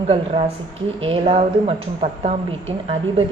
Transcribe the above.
உங்கள் ராசிக்கு 7வது மற்றும் 10ஆம் வீட்டின் அதிபதி.